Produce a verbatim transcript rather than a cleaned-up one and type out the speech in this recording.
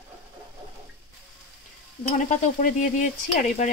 ধনে পাতা উপরে দিয়ে দিয়েছি। আর এবারে